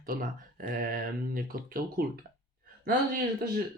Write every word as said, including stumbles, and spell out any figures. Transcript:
To na e, kotkę kulkę. Mam nadzieję, że też.